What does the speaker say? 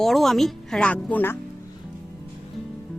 বড় আমি রাখবো না।